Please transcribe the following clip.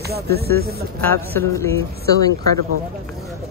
This is absolutely so incredible.